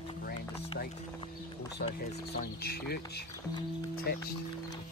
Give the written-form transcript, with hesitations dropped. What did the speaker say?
Grand estate. Also has its own church attached.